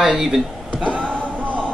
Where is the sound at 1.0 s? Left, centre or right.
Left.